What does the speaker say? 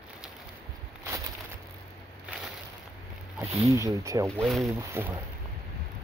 I can usually tell way before.